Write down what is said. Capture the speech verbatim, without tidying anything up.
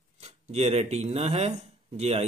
ये रेटिना है, ये आई।